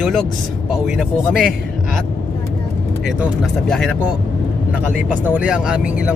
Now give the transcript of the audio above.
Jologs, pauwi na po kami at eto, nasa biyahe na po. Nakalipas na uli ang aming ilang